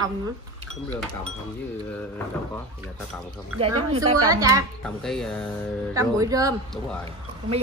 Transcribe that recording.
Trồng nữa. Cũng rơm trồng không chứ đâu có, giờ ta trồng không. Giờ chắc người ta trồng cha. Trồng cái trồng bụi rơm. Đúng rồi. Bây